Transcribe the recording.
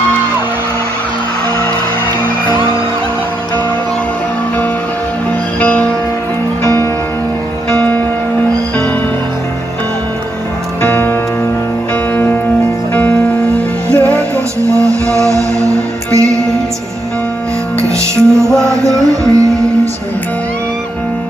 There goes my heart beating, 'cause you are the reason.